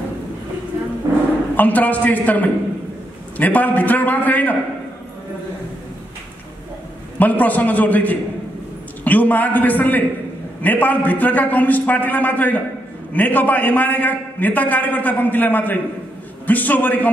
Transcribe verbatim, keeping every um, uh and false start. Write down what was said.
अन्तर्राष्ट्रिय स्तरमै, नेपालभित्र मात्रै होइन, मैले प्रसङ्ग जोड्दै थिएँ, यो महाधिवेशनले नेपालभित्रका कम्युनिस्ट पार्टीलाई मात्र होइन, नेकपा एमालेका नेता कार्यकर्ता पङ्क्तिलाई मात्रै होइन, विश्वभरि।